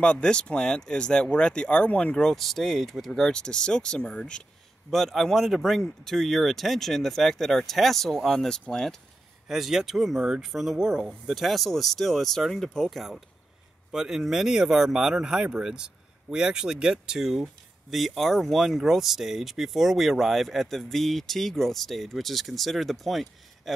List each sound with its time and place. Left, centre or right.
0.0 s speech: centre
2.1 s speech: centre
3.3 s speech: centre
4.9 s speech: centre
9.5 s speech: centre
11.3 s speech: centre
13.9 s speech: centre